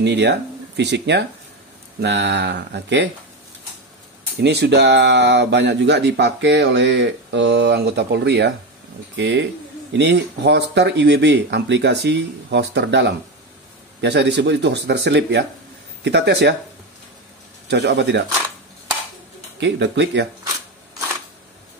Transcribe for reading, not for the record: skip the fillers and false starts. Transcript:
Ini dia fisiknya. Nah, oke. Ini sudah banyak juga dipakai oleh anggota Polri ya. Oke. Ini holster IWB, aplikasi holster dalam. Biasa disebut itu holster selip ya. Kita tes ya. Cocok apa tidak? Oke, udah klik ya.